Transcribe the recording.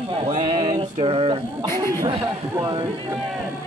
Wednesday.